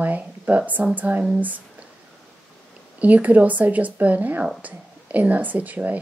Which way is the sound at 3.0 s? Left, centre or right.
Right.